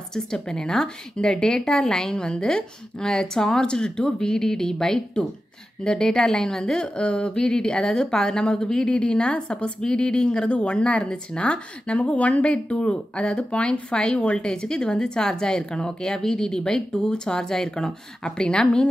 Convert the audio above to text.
First step என்னென்னா, இந்த data line வந்து charged to VDD by 2. இந்த டேட்டா லைன் வந்து விடிடி, அதாவது நமக்கு விடிடினா சப்போஸ் விடிடிங்கிறது ஒன்னாக இருந்துச்சுன்னா நமக்கு 1/2, அதாவது 0.5 வோல்டேஜுக்கு இது வந்து சார்ஜ் ஆகிருக்கணும். ஓகேயா? VDD by 2 charge ஆகிருக்கணும். அப்படின்னா மீனிங்.